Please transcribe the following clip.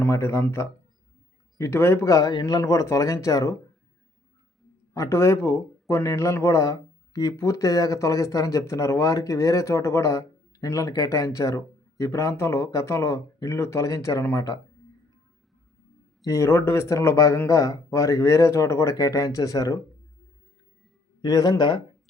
అన్నమాట ఇదంతా. ఇటువైపుగా ఇండ్లను కూడా తొలగించారు. అటువైపు కొన్ని ఇండ్లను కూడా ఈ పూర్తి అయ్యాక తొలగిస్తారని చెప్తున్నారు. వారికి వేరే చోట కూడా ఇండ్లను కేటాయించారు. ఈ ప్రాంతంలో గతంలో ఇండ్లు తొలగించారనమాట. ఈ రోడ్డు విస్తరణలో భాగంగా వారికి వేరే చోట కూడా కేటాయించేశారు. ఈ విధంగా.